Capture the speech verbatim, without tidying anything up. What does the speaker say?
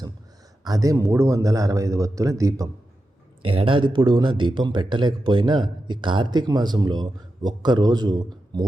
అదే మూడు వందల అరవై ఐదు వత్తుల దీపం. ఏడాది పొడవునా దీపం పెట్టలేకపోయినా ఈ కార్తీక మాసంలో ఒక్కరోజు.